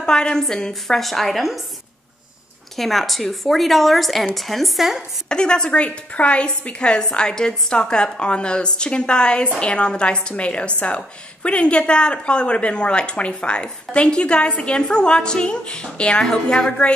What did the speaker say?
Items and fresh items. Came out to $40.10. I think that's a great price because I did stock up on those chicken thighs and on the diced tomatoes. So if we didn't get that, it probably would have been more like 25. Thank you guys again for watching, and I hope you have a great